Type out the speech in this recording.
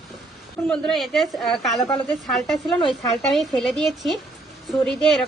বন্ধুরা, এই যে কালো কালো যে ছালটা ছিল না, ওই ছালটা আমি ফেলে দিয়েছি ছুরি দিয়ে।